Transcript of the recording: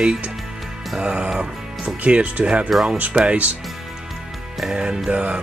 Neat for kids to have their own space, and